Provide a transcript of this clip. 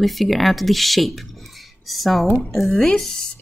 We figure out the shape. So this